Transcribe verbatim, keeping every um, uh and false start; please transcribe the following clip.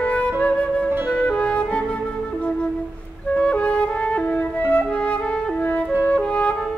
(no speech)